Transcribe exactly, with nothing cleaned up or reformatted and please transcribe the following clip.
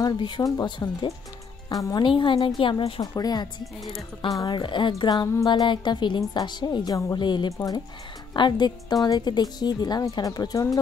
আমার ভীষণ পছন্দের। মনেই হয় না কি আমরা শহরে আছি, আর গ্রামবালা একটা ফিলিংস আসে এই জঙ্গলে এলে পরে। আর দেখ তোমাদেরকে দেখিয়ে দিলাম এখানে প্রচণ্ড।